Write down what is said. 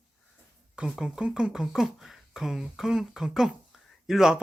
콩콩콩콩콩콩 콩콩콩콩. 일로 와봐.